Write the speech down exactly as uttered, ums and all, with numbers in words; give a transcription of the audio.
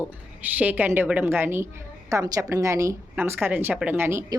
Shake hand ఇవ్వడం కానీ, come చెప్పడం కానీ, నమస్కారం చెప్పడం కానీ.